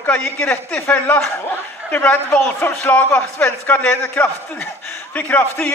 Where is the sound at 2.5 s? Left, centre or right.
Left.